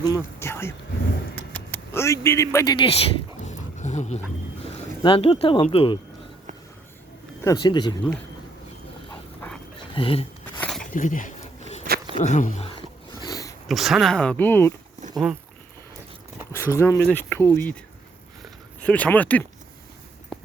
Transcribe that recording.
Gel bakayım. Ay benim patates. Lan dur, tamam dur. Tamam, seni de çekeyim lan. Hadi hadi. Dur sana dur. Aha. Isıracağım bir de tuğ yiğit. Söyle çamur ettin.